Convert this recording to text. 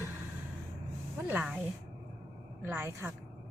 มันหลาย หลายคัก